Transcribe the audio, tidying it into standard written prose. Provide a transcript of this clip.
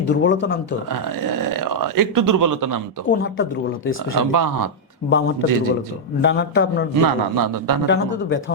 দুর্বলতা নামতো? একটু দুর্বলতা নামতো। কোন হাতটা দুর্বলতা স্পেশালি? বাঁ হাত। বাম হাতটা দুর্বলতা, ডান হাতটা আপনার? না না না, ডান হাতে তো ব্যথা।